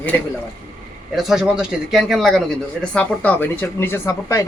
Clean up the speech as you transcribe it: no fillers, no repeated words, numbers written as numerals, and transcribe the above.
এটা করলাম আর কি। এটা 650 টাকা, can can লাগানো কিন্তু। এটা সাপোর্টটা হবে নিচের সাপোর্টটা। এটা।